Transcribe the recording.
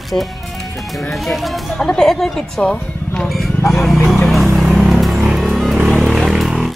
Ano pa, ito yung pitso? No. Yun, picture.